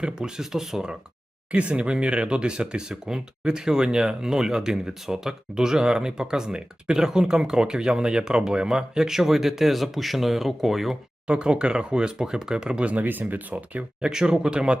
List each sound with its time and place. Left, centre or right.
0.0 s speech: centre
1.5 s speech: right; by 10.9 s centre
11.3 s speech: right
14.1 s speech: centre